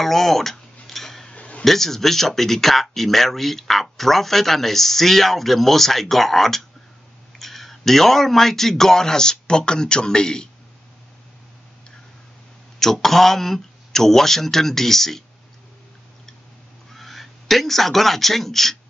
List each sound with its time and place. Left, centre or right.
0.0 s tick-tock: centre
1.3 s a sound: left
1.6 s speech: centre
12.7 s speech: centre
16.9 s speech: centre